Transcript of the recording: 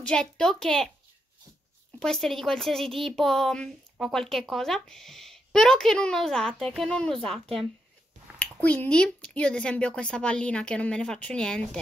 Oggetto che può essere di qualsiasi tipo o qualche cosa, però che non usate, che non usate. Quindi io ad esempio ho questa pallina che non me ne faccio niente.